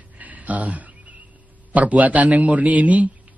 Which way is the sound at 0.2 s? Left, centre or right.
Right.